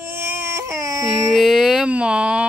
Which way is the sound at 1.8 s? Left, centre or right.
Centre.